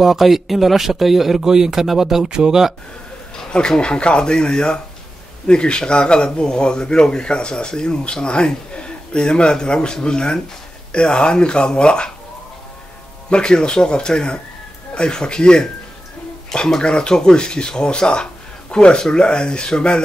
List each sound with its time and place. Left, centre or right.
0.0 s speech: centre
2.2 s speech: right
3.5 s speech: left
13.3 s a man's voice: left
18.9 s speech: left